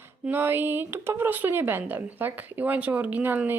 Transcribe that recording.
No i to po prostu nie będę, tak? I łańcuch oryginalny.